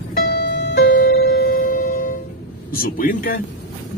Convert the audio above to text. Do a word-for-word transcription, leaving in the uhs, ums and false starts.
Зупинка.